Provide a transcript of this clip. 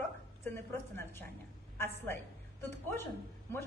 Це не просто навчання, а slay. Тут кожен може.